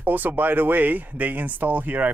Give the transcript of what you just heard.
Also, by the way, they install here, I